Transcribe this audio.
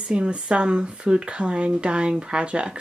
Seen with some food coloring dyeing projects.